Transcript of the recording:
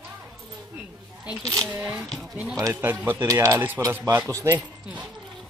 Thank you, sir. Okay na. Palitag materialis para sa batos ni.